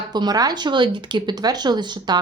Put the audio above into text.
Помаранчевили, дітки підтверджували, що так.